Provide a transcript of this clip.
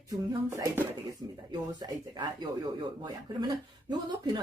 중형 사이즈가 되겠습니다. 요 사이즈가 요 모양. 그러면은 요 높이는